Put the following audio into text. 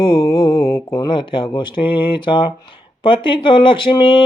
कोणत्या गोष्टीचा. पती तो लक्ष्मी.